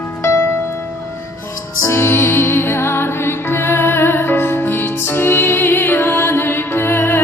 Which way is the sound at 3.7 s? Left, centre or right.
Left.